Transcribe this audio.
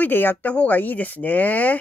いでやった方がいいですね。